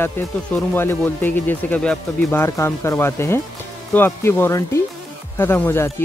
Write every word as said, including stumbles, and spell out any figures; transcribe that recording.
आते हैं तो शोरूम वाले बोलते हैं कि जैसे कभी आप कभी बाहर काम करवाते हैं तो आपकी वारंटी ख़त्म हो जाती है।